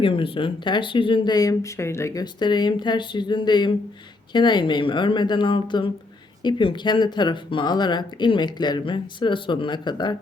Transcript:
Örgümüzün ters yüzündeyim. Şöyle göstereyim. Ters yüzündeyim. Kenar ilmeğimi örmeden aldım. İpim kendi tarafıma alarak ilmeklerimi sıra sonuna kadar.